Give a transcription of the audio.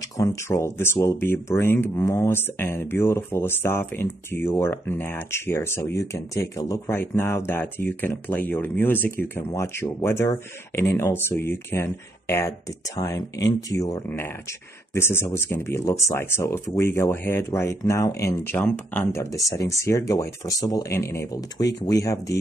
Control. This will be bring most and beautiful stuff into your Notch here. So you can take a look right now that you can play your music, you can watch your weather, and then also you can add the time into your Notch. This is how it's going to be looks like. So if we go ahead right now and jump under the settings here, go ahead first of all and enable the tweak. We have the